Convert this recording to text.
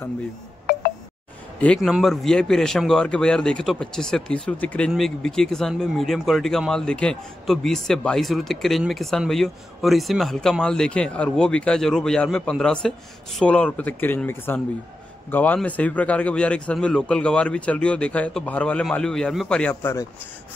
भाइयों। एक number VIP रेशम गवार के बाजार देखें तो 25 से 30 रुपये तक रेंज में बिकी किसान भाई। मीडियम क्वालिटी का माल देखें तो 20 से 22 रुपये तक के रेंज में किसान भाइयों। और इसी में हल्का माल देखें और वो बिका जरूर बाजार में 15 से 16 रुपये तक के रेंज में किसान भाइयों। गवार में सभी प्रकार के बाजार है किसान भाई, लोकल गवार भी चल रही है और देखा है तो बाहर वाले माल भी बाजार में पर्याप्त रहे।